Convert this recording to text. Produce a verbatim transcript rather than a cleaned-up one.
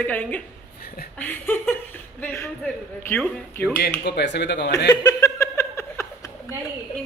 कहेंगे? बिल्कुल जरूरत। क्यों क्यों? क्योंकि इनको पैसे भी तो कमाने हैं। नहीं।